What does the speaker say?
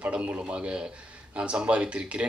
படம் மூலமாக நான் சம்பாதித்திருக்கிறேன்.